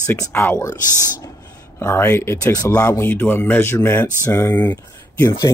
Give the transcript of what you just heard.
6 hours. All right. It takes a lot when you're doing measurements and getting things.